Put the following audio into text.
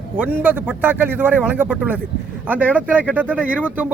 9 பட்டாக்கள் இதுவரை வழங்கப்பட்டுள்ளது. அந்த இடத்துல கிட்டத்தட்ட 29.